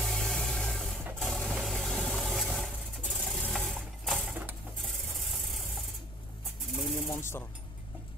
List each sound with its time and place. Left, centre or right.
0.0 s a sound: centre
4.8 s rub: centre
6.7 s snake: centre
7.1 s speech: left